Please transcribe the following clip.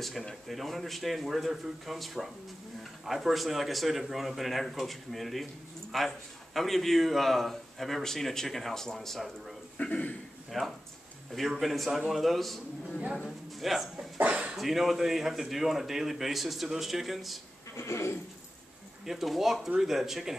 Disconnect. They don't understand where their food comes from. I personally, like I said, have grown up in an agriculture community. How many of you have ever seen a chicken house along the side of the road? Yeah? Have you ever been inside one of those? Yeah. Yeah. Do you know what they have to do on a daily basis to those chickens? You have to walk through that chicken